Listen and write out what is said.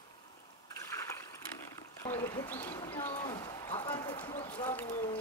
이거 배추 씻으면 아빠한테 집어주라고.